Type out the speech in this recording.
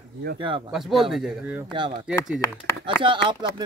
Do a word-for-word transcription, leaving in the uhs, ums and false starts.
क्या बात, बस बोल दीजिएगा। क्या बात, ये चीज है। अच्छा, आप अपने।